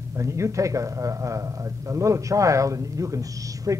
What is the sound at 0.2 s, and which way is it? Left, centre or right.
A man's voice, right.